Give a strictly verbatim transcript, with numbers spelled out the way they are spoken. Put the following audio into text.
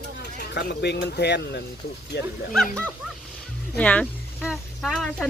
คันมักเบงมันแทนนั่นถูกเทียนอยู่แล้ว หยัง ถ้าว่าฉัน